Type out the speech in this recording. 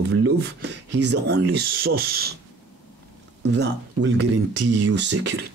Love. He's the only source that will guarantee you security.